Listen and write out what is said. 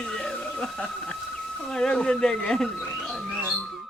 বাবা, আমার আপনি দেখেন বাবা।